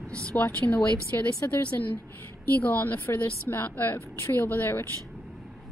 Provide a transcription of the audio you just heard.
Just watching the waves here. They said there's an eagle on the furthest tree over there, which